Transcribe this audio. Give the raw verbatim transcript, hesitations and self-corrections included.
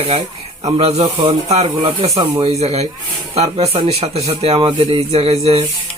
জায়গায় আমরা যখন তারগুলা পেঁচামো, এই জায়গায় তার পেঁচানির সাথে সাথে আমাদের এই জায়গায় যে।